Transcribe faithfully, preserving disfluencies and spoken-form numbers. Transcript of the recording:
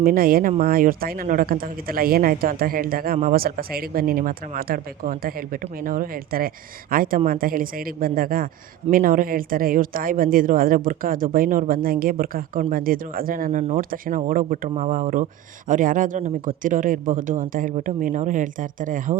ಮೀನಾ, ಏನಮ್ಮ ಇವ್ರ ತಾಯಿನ ನೋಡೋಕ್ಕಂತ ಹೋಗಿದ್ದಲ್ಲ, ಏನಾಯಿತು ಅಂತ ಹೇಳಿದಾಗ, ಮಾವ ಸ್ವಲ್ಪ ಸೈಡಿಗೆ ಬನ್ನಿ, ನಿಮ್ಮ ಹತ್ರ ಮಾತಾಡಬೇಕು ಅಂತ ಹೇಳಿಬಿಟ್ಟು ಮೀನವರು ಹೇಳ್ತಾರೆ. ಆಯ್ತಮ್ಮ ಅಂತ ಹೇಳಿ ಸೈಡಿಗೆ ಬಂದಾಗ ಮೀನವರು ಹೇಳ್ತಾರೆ, ಇವ್ರ ತಾಯಿ ಬಂದಿದ್ರು, ಆದರೆ ಬುರ್ಕಾ ದುಬೈನವ್ರು ಬಂದಂಗೆ ಬುರ್ಕಾ ಹಾಕ್ಕೊಂಡು ಬಂದಿದ್ರು, ಆದರೆ ನನ್ನ ನೋಡಿದ ತಕ್ಷಣ ಓಡೋಗ್ಬಿಟ್ರು ಮಾವ ಅವರು, ಅವ್ರು ಯಾರಾದರೂ ನಮಗೆ ಗೊತ್ತಿರೋರೇ ಇರಬಹುದು ಅಂತ ಹೇಳ್ಬಿಟ್ಟು ಮೀನವರು ಹೇಳ್ತಾ ಇರ್ತಾರೆ. ಹೌದು.